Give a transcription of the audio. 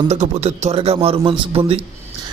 పొందకపోతే త్వరగా మారు మనసు పొంది.